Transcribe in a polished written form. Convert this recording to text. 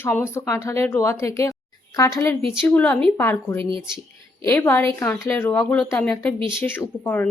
সমস্ত কাঁঠালের রোয়া থেকে কাঁঠালের বিচিগুলো আমি বার করে নিয়েছি। এবার এই কাঁঠালের রোয়াগুলোতে আমি একটা বিশেষ উপকরণ।